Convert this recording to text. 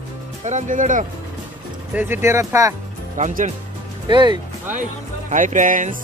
Ramchand, Ramchand. Hey. Hi friends.